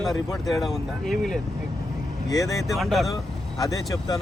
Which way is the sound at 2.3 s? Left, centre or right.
Centre.